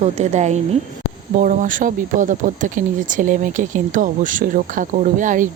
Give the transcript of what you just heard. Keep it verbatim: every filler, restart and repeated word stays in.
হতে দেয়নি। বড় মা সব বিপদ আপদ থেকে নিজের ছেলে মেয়েকে কিন্তু অবশ্যই রক্ষা করবে। আর এই।